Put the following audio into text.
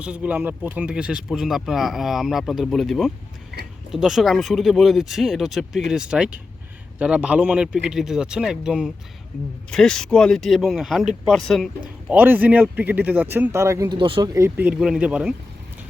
প্রসেসগুলো আমরা প্রথম থেকে শেষ পর্যন্ত আমরা আপনাদের বলে দিব। তো দর্শক, আমি শুরুতে বলে দিচ্ছি, এটা হচ্ছে পিকেট স্ট্রাইক। যারা ভালো মানের পিকেট নিতে যাচ্ছেন, একদম ফ্রেশ কোয়ালিটি এবং 100% অরিজিনাল পিকেট নিতে যাচ্ছেন, তারা কিন্তু দর্শক এই পিকেটগুলো নিতে পারেন।